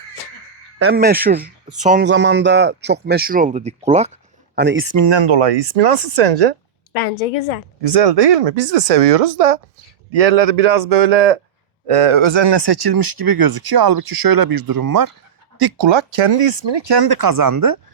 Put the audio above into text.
En meşhur, son zamanda çok meşhur oldu dik kulak. Hani isminden dolayı. İsmi nasıl sence? Bence güzel. Güzel değil mi? Biz de seviyoruz da diğerleri biraz böyle özenle seçilmiş gibi gözüküyor. Halbuki şöyle bir durum var. Dik kulak kendi ismini kendi kazandı.